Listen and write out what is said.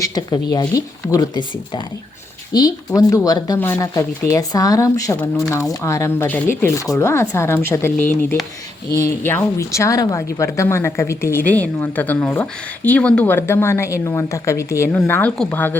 ಕವಿಯಾಗಿ ಗುರುತಿಸಿದ್ದಾರೆ. ಈ ಒಂದು ವರ್ಧಮಾನ ಕವಿತೆಯ ಸಾರಾಂಶವನ್ನು ನಾವು ಆರಂಭದಲ್ಲಿ ತಿಳ್ಕೊಳ್ಳುವ. ಆ ಸಾರಾಂಶದಲ್ಲಿ ಏನಿದೆ, ಯಾವ ವಿಚಾರವಾಗಿ ವರ್ಧಮಾನ ಕವಿತೆ ಇದೆ ಎನ್ನುವಂಥದ್ದನ್ನು ನೋಡುವ. ಈ ಒಂದು ವರ್ಧಮಾನ ಎನ್ನುವಂಥ ಕವಿತೆಯನ್ನು ನಾಲ್ಕು ಭಾಗ.